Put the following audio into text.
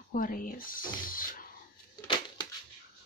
Aquarius.